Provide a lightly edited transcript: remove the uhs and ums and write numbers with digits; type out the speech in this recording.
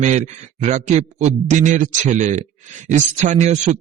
রাকিব উদ্দিনের ছেলে। স্থানীয়।